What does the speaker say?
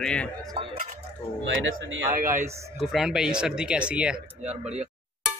रहे हैं। तो माइनस में नहीं है। Hi guys. गुफरान भाई, सर्दी कैसी है? यार बढ़िया।